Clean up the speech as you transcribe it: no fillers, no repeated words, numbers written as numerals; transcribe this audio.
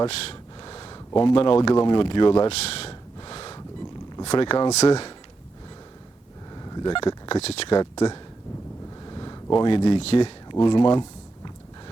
Ondan algılamıyor diyorlar. Frekansı bir dakika, kaça çıkarttı? 17.2 uzman.